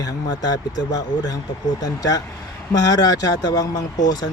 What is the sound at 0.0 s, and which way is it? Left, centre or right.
Speech, left.